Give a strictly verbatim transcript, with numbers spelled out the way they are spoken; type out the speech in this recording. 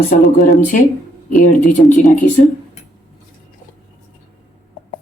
મસાલો ગરમ છે, એ અડધી ચમચી નાખીશું.